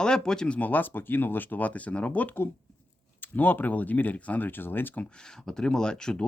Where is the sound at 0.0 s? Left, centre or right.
Centre.